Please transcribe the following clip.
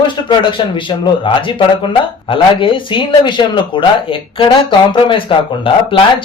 Post production విషయంలో రాజీ పడకుండా, అలాగే సీన్ల విషయంలో కూడా ఎక్కడా కాంప్రమైజ్ కాకుండా ప్లాన్.